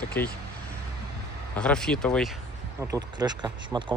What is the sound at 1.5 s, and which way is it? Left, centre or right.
Speech, centre.